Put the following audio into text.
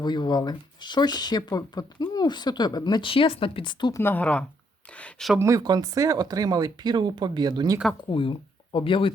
Воювали. Що ще ну, все то нечесна, підступна гра. Щоб ми в конце отримали піррову победу. Никакую. Об'явити.